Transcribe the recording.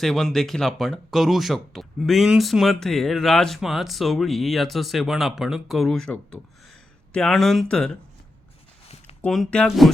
सेवन देखील आपण करू शकतो. बीन्समध्ये राजमा, चवळी याचं सेवन आपण करू शकतो. त्यानंतर कोणत्या गोष्टी?